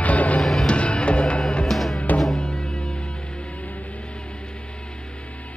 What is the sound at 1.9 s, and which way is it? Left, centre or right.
Music, left.